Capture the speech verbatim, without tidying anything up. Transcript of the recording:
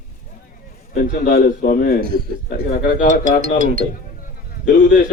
Pension రాలేదు స్వామి అని చెప్పేసి. దానికి రకరకాల కారణాలు ఉంటాయి. తెలుగుదేశం.